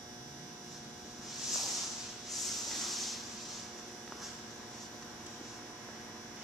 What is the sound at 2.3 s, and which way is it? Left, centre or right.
Spray, centre.